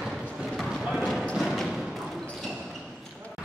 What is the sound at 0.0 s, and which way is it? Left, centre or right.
Clip-clop, centre.